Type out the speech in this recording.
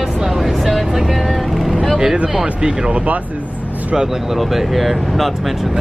Slower, so it's like a It is a form of speed control. The bus is struggling a little bit here, not to mention